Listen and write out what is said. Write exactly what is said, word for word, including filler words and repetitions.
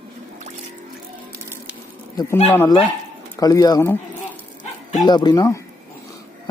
இந்த புண்ணெலாம் நல்லா கழுவி ஆகணும். இல்லை அப்படின்னா.